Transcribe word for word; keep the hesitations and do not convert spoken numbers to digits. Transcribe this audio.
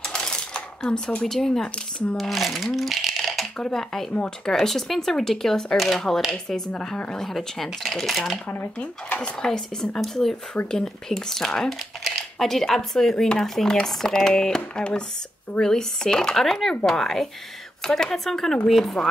Um, so I'll be doing that this morning. I've got about eight more to go. It's just been so ridiculous over the holiday season that I haven't really had a chance to get it done, kind of a thing. This place is an absolute friggin' pigsty. I did absolutely nothing yesterday. I was really sick. I don't know why. It's like I had some kind of weird virus.